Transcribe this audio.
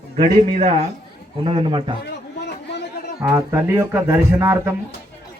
గడి మీద ఉన్నదన్నమాట. ఆ తల్లి యొక్క దర్శనార్థం.